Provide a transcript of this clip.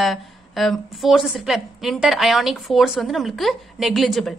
Forces இருக்குல்ல, inter ionic force வந்து நம்மளுக்கு நெக்லிஜிபிள்.